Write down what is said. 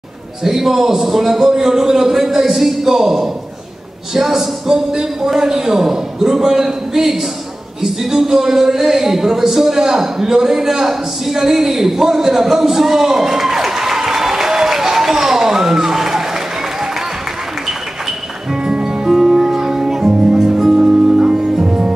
Seguimos con la coreo número 35, Jazz Contemporáneo, Grupal Mix, Instituto Lorelei, profesora Lorena Sigalini. Fuerte el aplauso. ¡Vamos!